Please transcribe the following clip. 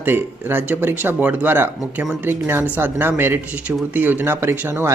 રાજ્ય પરીક્ષા બોર્ડ દ્વારા મુખ્યમંત્રી જ્ઞાન સાધના મેરિટ શિષ્યવૃત્તિ યોજના પરીક્ષાનું.